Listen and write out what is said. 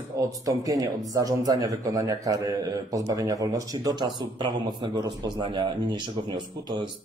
Odstąpienie od zarządzania wykonania kary pozbawienia wolności do czasu prawomocnego rozpoznania niniejszego wniosku. To jest